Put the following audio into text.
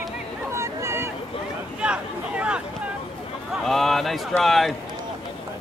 Nice try.